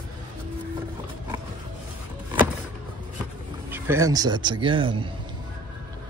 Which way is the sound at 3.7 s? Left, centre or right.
Centre.